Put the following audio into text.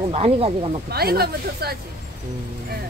많이 가져가면 많이 가면 더 싸지. 네.